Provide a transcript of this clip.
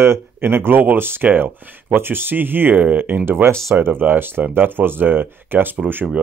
In a global scale. What you see here in the west side of the Iceland, that was the gas pollution we